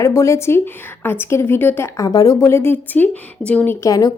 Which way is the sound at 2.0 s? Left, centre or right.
Left.